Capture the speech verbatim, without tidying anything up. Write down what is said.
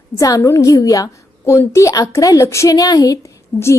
जाणून घेऊया कोणती अकरा लक्षणे आहेत जी.